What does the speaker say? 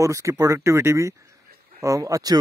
और उसकी प्रोडक्टिविटी भी अच्छी।